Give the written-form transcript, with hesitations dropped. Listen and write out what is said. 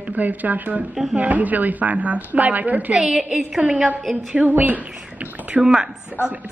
To play with Joshua? Yeah, he's really fun, huh? My birthday is coming up in 2 weeks. 2 months. It's